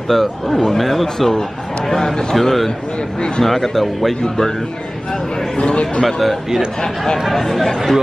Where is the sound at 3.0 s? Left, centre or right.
Left.